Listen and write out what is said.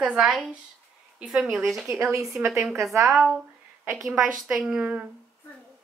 Casais e famílias. Aqui, ali em cima tem um casal, aqui embaixo tem.